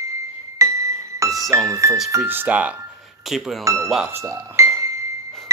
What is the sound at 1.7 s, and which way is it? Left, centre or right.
Speech, right.